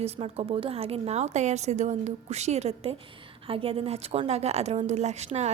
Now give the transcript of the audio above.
Use ಮಾಡ್ಕೋಬೋದು. ಹಾಗೆ ನಾವು ತಯಾರಿಸಿದ ಒಂದು ಖುಷಿ ಇರುತ್ತೆ. ಹಾಗೆ ಅದನ್ನು ಹಚ್ಕೊಂಡಾಗ ಅದರ ಒಂದು ಲಕ್ಷಣ.